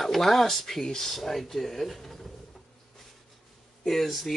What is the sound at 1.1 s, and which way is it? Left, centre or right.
Speech, centre.